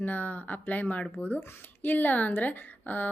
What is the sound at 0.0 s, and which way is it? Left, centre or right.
Speech, left.